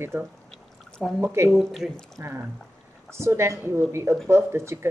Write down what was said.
Little. One, two, three. So then it will be above the chicken.